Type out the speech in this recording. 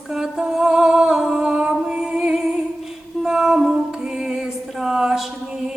Катами на муки страшні.